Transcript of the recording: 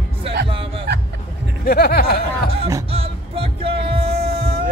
Said llama. Alpaca!